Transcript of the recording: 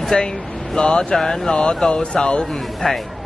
睛，攞獎攞到手唔停。